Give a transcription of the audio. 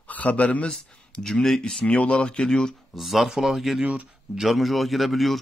Haberimiz cümle ismiye olarak geliyor, zarf olarak geliyor, car mecrur olarak gelebiliyor.